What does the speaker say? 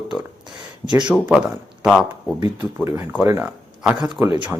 উত্তর, যেসব উপাদান তাপ ও বিদ্যুৎ পরিবহন করে না, আঘাত করলে।